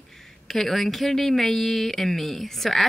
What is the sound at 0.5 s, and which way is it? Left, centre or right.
Speech, centre.